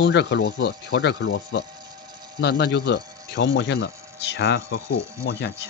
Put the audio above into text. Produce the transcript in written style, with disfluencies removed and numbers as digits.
这颗螺丝，调这颗螺丝，那就是调墨线的前和后，墨线前。